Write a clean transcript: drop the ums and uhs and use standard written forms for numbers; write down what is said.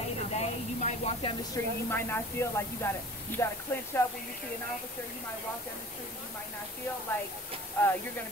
Day to day, you might walk down the street and you might not feel like you gotta clench up when you see an officer. You might walk down the street and you might not feel like you're gonna.